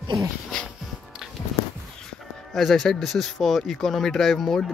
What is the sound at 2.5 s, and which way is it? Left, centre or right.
Speech, centre.